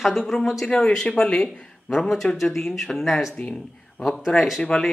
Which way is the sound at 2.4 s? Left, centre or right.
Centre.